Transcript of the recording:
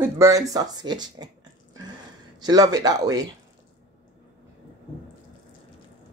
With burnt sausage. She love it that way.